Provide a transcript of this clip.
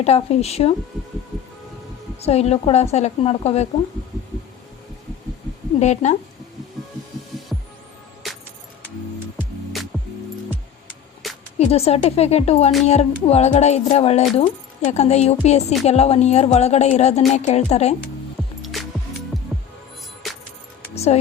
Of issue. So ಇಲ್ಲೂ ಕೂಡ select ಮಾಡ್ಕೋಬೇಕು ಡೇಟ್ನ. ಇದು certificate 1 year ಒಳಗಡೆ ಇದ್ದರೆ ಒಳ್ಳೆಯದು, ಯಾಕಂದರೆ UPSCಗೆಲ್ಲ 1 ಇಯರ್ ಒಳಗಡೆ ಇರೋದನ್ನೇ ಕೇಳ್ತಾರೆ. ಸೊ.